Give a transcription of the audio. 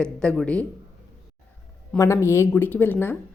పెద్ద గుడి. మనం ఏ గుడికి వెళ్ళినా.